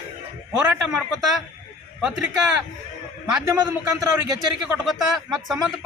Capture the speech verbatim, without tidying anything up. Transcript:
ಹೋರಾಟ ಮಾಡ್ಕೋತಾ, ಪತ್ರಿಕಾ ಮಾಧ್ಯಮದ ಮುಖಾಂತರ ಅವ್ರಿಗೆ ಎಚ್ಚರಿಕೆ ಕೊಟ್ಕೋತಾ ಮತ್ತು ಸಂಬಂಧ.